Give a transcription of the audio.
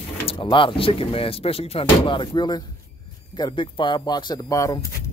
A lot of chicken, man, especially you trying to do a lot of grilling. You got a big firebox at the bottom.